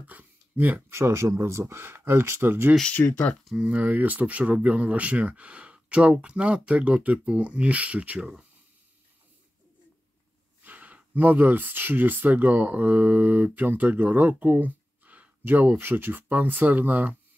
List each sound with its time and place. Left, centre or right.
0.0 s a sound: right
0.8 s speech: right
2.9 s speech: left
3.6 s speech: right
10.6 s speech: right